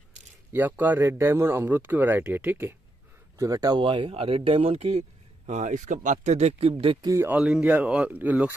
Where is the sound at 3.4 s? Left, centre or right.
Right.